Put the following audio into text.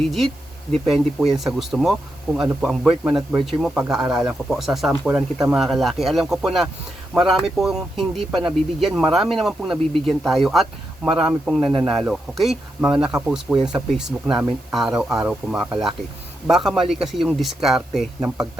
Digit. Depende po yan sa gusto mo. Kung ano po ang birth month at birth year mo, pag-aaralan ko po. Sasampulan kita, mga kalaki. Alam ko po na marami pong hindi pa nabibigyan. Marami naman pong nabibigyan tayo at marami pong nananalo. Okay? Mga nakapost po yan sa Facebook namin araw-araw po, mga kalaki. Baka mali kasi yung diskarte ng pagta.